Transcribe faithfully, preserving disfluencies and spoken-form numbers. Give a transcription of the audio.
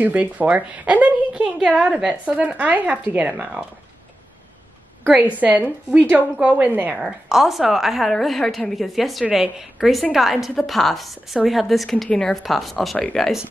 Too big for, and then he can't get out of it, so then I have to get him out. Grayson, we don't go in there. Also, I had a really hard time because yesterday Grayson got into the puffs, so we have this container of puffs. I'll show you guys.